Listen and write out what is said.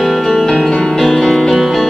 (no speech)